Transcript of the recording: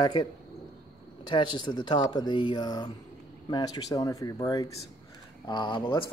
Bracket attaches to the top of the master cylinder for your brakes. But let's